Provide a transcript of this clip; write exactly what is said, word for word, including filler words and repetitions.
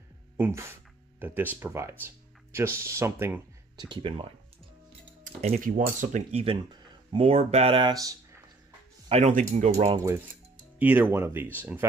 oomph that this provides. Just something to keep in mind. And if you want something even more badass, I don't think you can go wrong with either one of these. In fact,